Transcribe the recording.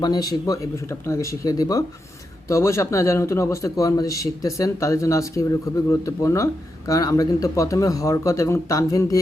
বানিয়ে শিখবো, এই বিষয়টা আপনাদেরকে শিখিয়ে দিব। তো অবশ্যই আপনারা যারা নতুন অবস্থায় কোরআন মাজিদ শিখতেছেন তাদের জন্য আজকে ভিডিও খুবই গুরুত্বপূর্ণ, কারণ আমরা কিন্তু প্রথমে হরকত এবং তানভিন দিয়ে।